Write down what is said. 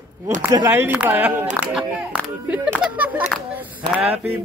वो चला ही नहीं पाया। हैप्पी।